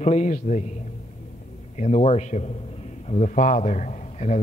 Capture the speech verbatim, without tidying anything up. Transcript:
Please thee in the worship of the Father and of